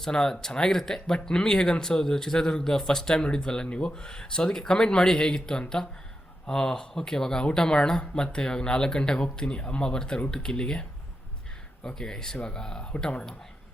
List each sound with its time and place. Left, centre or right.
0.0 s speech: centre
11.9 s speech: centre